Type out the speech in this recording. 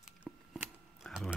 How do I